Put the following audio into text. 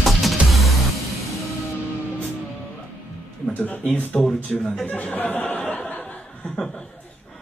今ちょっとインストール中なんで、ちょっと。